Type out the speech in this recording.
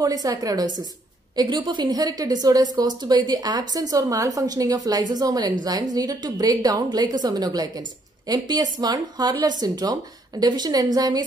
Mucopolysaccharidosis, a group of inherited disorders caused by the absence or malfunctioning of lysosomal enzymes needed to break down glycosaminoglycans. MPS 1, Hurler syndrome, deficient enzyme is